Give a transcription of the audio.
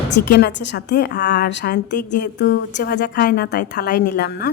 Chicken আছে সাথে। আর সায়ন্তিক যেহেতু উচ্ছে ভাজা খায় না, তাই থালায় নিলাম না।